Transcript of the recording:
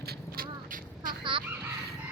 พ่อครับ